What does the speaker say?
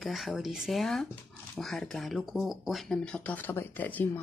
حوالي ساعة وهرجع لكم وإحنا بنحطها في طبق التقديم.